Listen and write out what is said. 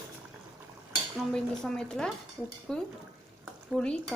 நம்ம இந்த சமயத்தில் உப்பு, புளி.